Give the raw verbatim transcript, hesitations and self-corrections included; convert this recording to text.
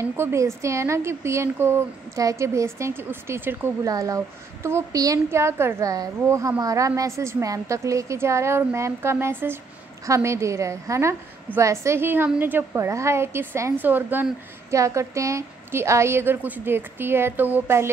को भेजते हैं ना कि पीएन को कह के भेजते हैं कि उस टीचर को बुला लाओ, तो वो पीएन क्या कर रहा है, वो हमारा मैसेज मैम तक लेके जा रहा है और मैम का मैसेज हमें दे रहा है, है ना। वैसे ही हमने जब पढ़ा है कि सेंस ऑर्गन क्या करते हैं कि आई अगर कुछ देखती है तो वो पहले।